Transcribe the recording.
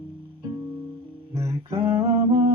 내가.